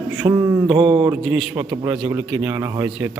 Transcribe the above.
সুন্দর জিনিসপত্র পড়ে আছে, যেগুলো কিনে আনা হয়েছে।